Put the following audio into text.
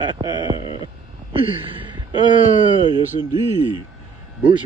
Yes, indeed. Bush.